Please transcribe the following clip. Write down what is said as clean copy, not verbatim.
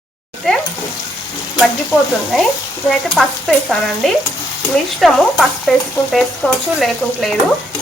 అయితే మగ్గిపోతున్నాయి. నేనైతే పసుపు వేసానండి. మీ ఇష్టము, పసుపు వేసుకుంటే వేసుకోవచ్చు, లేకుంటే లేదు.